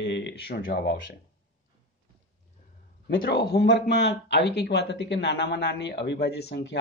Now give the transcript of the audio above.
શું જવાબ આવશે. મિત્રો, હોમવર્કમાં આવી કંઈક વાત હતી કે નાનામાં નાની અવિભાજ્ય સંખ્યા.